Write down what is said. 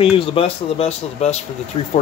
Use the best of the best of the best for the 340.